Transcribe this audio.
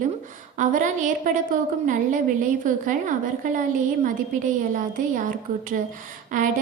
அவரால் ஏற்பட போகும் நல்ல விளைவுகள் அவர்களாலேயே மதிப்பிட இயலாது. யார் கூற்று? ஆடம்.